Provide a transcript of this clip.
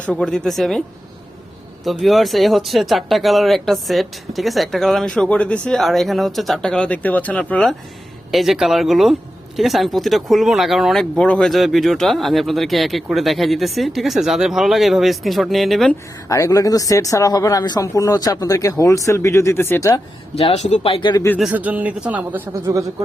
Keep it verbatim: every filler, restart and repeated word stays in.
Show করে দিতেছি আমি। তো ভিউয়ার্স, এই হচ্ছে চারটা কালারের একটা সেট, ঠিক আছে? একটা কালার আমি শো করে দিছি, আর এখানে হচ্ছে চারটা কালার দেখতে পাচ্ছেন আপনারা, এই যে কালারগুলো, ঠিক আছে? আমি প্রতিটা খুলবো না, কারণ অনেক বড় হয়ে যাবে ভিডিওটা। আমি আপনাদেরকে এক এক করে দেখাই দিতেছি, ঠিক আছে? যাদের ভালো লাগে এভাবে স্ক্রিনশট নিয়ে নেবেন। আর এগুলো কিন্তু সেট ছাড়া হবে না, আমি সম্পূর্ণ হচ্ছে আপনাদেরকে হোলসেল ভিডিও দিতেছি। এটা যারা শুধু পাইকারি বিজনেসের জন্য নিতে চান, আমাদের সাথে যোগাযোগ।